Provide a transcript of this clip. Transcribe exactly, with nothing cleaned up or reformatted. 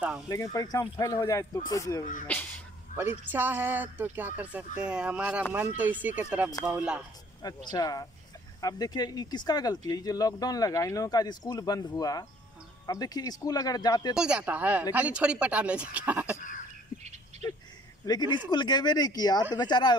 लेकिन परीक्षा में फेल हो जाए तो कोई जरूरी नहीं। परीक्षा है तो क्या कर सकते हैं, हमारा मन तो इसी के तरफ बहुला है। अच्छा, अब देखिए ये किसका गलती है, ये जो लॉकडाउन लगा इन लोगों का स्कूल बंद हुआ। अब देखिए स्कूल अगर जाते स्कूल जाता है खाली छोरी पटाने जाता है, लेकिन स्कूल गए नहीं किया तो बेचारा।